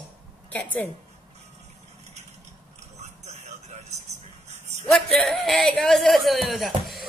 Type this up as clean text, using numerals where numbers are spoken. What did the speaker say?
Captain. What the hell did I just experience? What the heck?